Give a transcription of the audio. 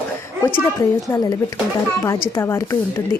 వచ్చిన ప్రయోజనాలు నిలబెట్టుకుంటారు. బాధ్యత వారిపై ఉంటుంది.